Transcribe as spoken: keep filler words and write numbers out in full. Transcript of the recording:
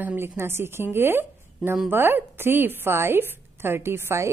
हम लिखना सीखेंगे number three five thirty five.